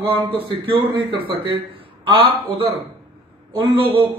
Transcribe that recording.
उनको सिक्योर नहीं कर सके, आप उधर उन लोगों।